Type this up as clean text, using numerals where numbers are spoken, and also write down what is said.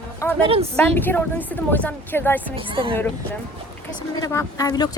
Ama ben bir kere oradan istedim, o yüzden bir kere daha istemek istemiyorum. Arkadaşlar merhaba. Vlog.